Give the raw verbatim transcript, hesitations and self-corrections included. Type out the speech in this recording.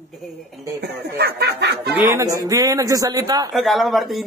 Hindi, bote. Hindi, nags, hindi nagsasalita. Akala ko Martini.